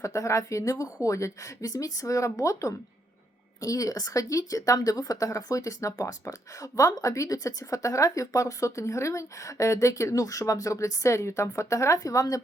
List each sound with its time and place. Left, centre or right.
0.0 s a woman's voice: left